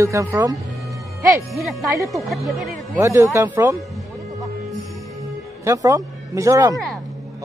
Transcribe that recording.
You come from? Hey, Where do you come from? Come from? Mizoram.